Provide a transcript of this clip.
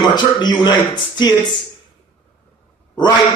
A threaten the United States. Right.